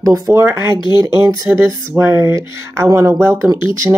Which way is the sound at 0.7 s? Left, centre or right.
Left.